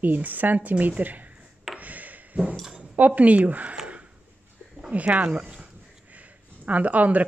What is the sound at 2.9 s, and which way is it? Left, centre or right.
Speech, right.